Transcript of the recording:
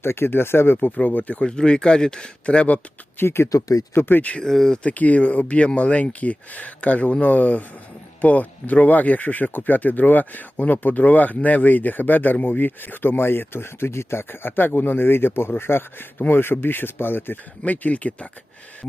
Таке для себе попробувати. Хоч другі кажуть, треба тільки топити. Топить такий об'єм маленький, каже, воно по дровах, якщо ще купляти дрова, воно по дровах не вийде. Хіба дармові, хто має, то тоді так. А так воно не вийде по грошах, тому що більше спалити. Ми тільки так.